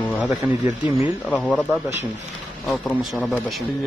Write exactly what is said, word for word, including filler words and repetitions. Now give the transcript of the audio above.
هذا كان يدير dix mille، راهو ربعة ب عشرين، أو promotion ربعة ب عشرين.